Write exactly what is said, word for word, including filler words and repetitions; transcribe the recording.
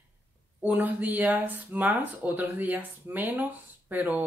Unos días más, otros días menos, pero